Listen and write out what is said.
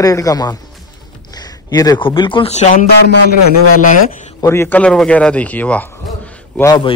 Grade का माल। ये देखो बिल्कुल शानदार माल रहने वाला है। और ये कलर वगैरह देखिए, वाह वाह भाई।